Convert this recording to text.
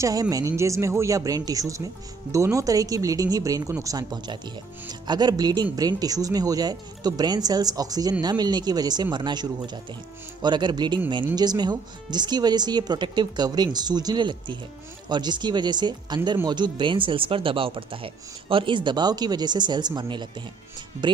चाहे मेनिंजेस में हो या ब्रेन टिश्यूज़ में, दोनों तरह की ब्लीडिंग ही ब्रेन को नुकसान पहुंचाती है। अगर bleeding brain tissues में हो जाए तो brain cells oxygen न मिलने की वजह से मरना शुरू हो जाते हैं, और अगर ब्लीडिंग मेनिंजेस में हो जिसकी वजह से ये प्रोटेक्टिव कवरिंग सूजने लगती है और जिसकी वजह से अंदर मौजूद ब्रेन सेल्स पर दबाव पड़ता है और इस दबाव की वजह से सेल्स मरने लगते हैं।